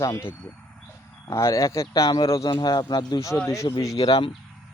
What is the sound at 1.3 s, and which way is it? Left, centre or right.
Speech, left.